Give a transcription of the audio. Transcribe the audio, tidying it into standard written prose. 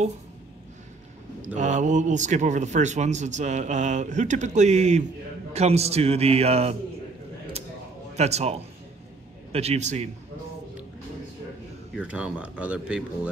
We'll skip over the first ones. It's who typically comes to the Vets Hall that you've seen? You're talking about other people.